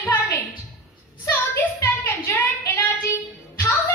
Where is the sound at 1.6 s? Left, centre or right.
Left.